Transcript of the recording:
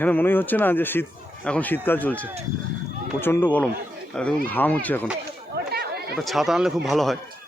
এখানে মনেই হচ্ছে না যে শীত, এখন শীতকাল চলছে, প্রচণ্ড গরম। আর দেখুন ঘাম হচ্ছে এখন। একটা ছাতা আনলে খুব ভালো হয়।